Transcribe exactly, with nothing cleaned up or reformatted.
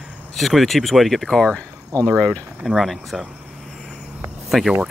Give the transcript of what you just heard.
It's just gonna be the cheapest way to get the car on the road and running. So I think it'll work.